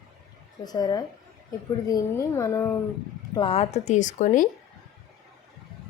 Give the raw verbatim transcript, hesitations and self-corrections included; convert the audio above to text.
చూసారా? ఇప్పుడు దీన్ని మనం క్లాత్ తీసుకొని.